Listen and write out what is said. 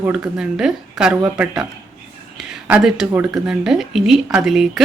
കൊടുക്കുന്നുണ്ട്. കറുവപ്പട്ട അതിട്ട് കൊടുക്കുന്നുണ്ട്. ഇനി അതിലേക്ക്